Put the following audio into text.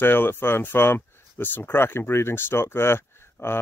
Sale at Fearn Farm. There's some cracking breeding stock there.